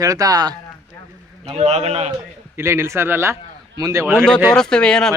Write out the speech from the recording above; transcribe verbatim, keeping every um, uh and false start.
ಹೇಳ್ತಾ ನಮ್ಮ ಲಾಗಣ್ಣ ಇಲ್ಲೇ ನಿಲ್ಸೋದಲ್ಲ, ಮುಂದೆ ಮುಂದೆ ತೋರಿಸ್ತೀವಿ ಏನಂತ.